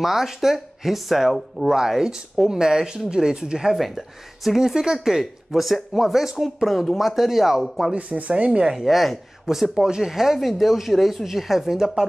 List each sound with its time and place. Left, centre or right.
0.0 s speech: centre
3.7 s speech: centre
7.9 s speech: right
8.5 s speech: centre
8.7 s speech: centre
9.5 s speech: centre